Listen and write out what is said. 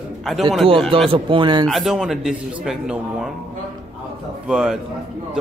The two of those opponents. I don't want to disrespect no one, but.